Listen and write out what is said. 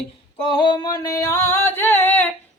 કહો મને આજે.